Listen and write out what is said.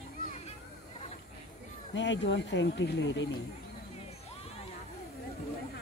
นี่ไอโยนแซงปีเลยได้นี่